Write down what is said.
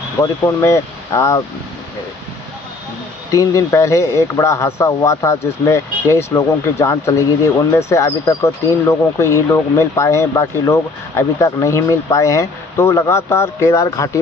गौरीकुंड में 3 दिन पहले एक बड़ा हादसा हुआ था जिसमें 23 लोगों की जान चली गई थी। उनमें से अभी तक 3 लोगों को ये लोग मिल पाए हैं, बाकी लोग अभी तक नहीं मिल पाए हैं। तो लगातार केदार घाटी।